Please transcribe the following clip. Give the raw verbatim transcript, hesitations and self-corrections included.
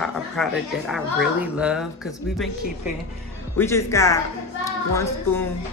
A product that I really love because we've been keeping, we just got one spoon.